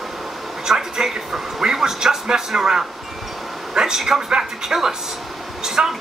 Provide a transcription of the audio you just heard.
We tried to take it from her. We was just messing around. Then she comes back to kill us. She's on.